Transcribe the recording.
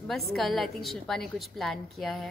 बस कल I think Shilpa ने कुछ प्लान किया है।